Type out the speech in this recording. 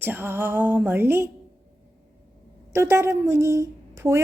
저 멀리 또 다른 문이 보여.